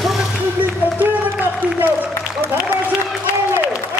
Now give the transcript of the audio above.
Voor het publiek, natuurlijk mag hij dat, want hij was het alle.